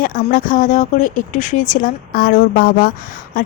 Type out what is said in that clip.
আমরা খাওয়া দাওয়া করে একটু শুয়েছিলাম, আর ওর বাবা আর